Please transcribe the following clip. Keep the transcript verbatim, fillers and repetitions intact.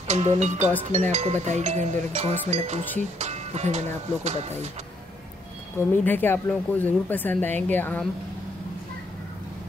इन दोनों की कॉस्ट मैंने आपको बताई, क्योंकि इन दोनों की कॉस्ट मैंने पूछी तो फिर मैंने आप लोगों को बताई। तो उम्मीद है कि आप लोगों को ज़रूर पसंद आएंगे आम।